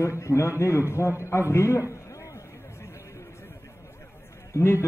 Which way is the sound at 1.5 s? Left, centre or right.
Left.